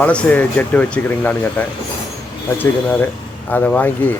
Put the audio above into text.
பழசு ஜெட்டு வச்சுக்கிறீங்களான்னு கேட்டேன். வச்சுக்கினாரு. அதை வாங்கி.